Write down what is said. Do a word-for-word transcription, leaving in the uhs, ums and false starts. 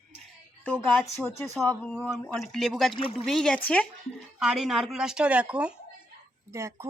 তো গাছ হচ্ছে সব অনেক লেবু গাছগুলো ডুবেই গেছে। আর এই নারকেল গাছটাও দেখো দেখো।